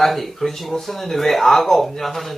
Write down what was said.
그런 식으로 쓰는데 왜 아가 없냐 하는.